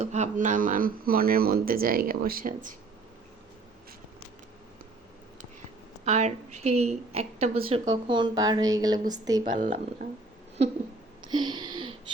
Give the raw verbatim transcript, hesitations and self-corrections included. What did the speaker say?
ভাবনা মান মনের মধ্যে জায়গা বসে আছে। আর সেই একটা বছর কখন পার হয়ে গেলে বুঝতেই পারলাম না।